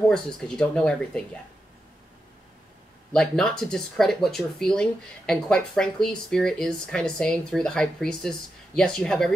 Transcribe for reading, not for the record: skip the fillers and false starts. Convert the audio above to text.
Horses, because you don't know everything yet. Like, not to discredit what you're feeling, and quite frankly, Spirit is kind of saying through the High Priestess, yes, you have every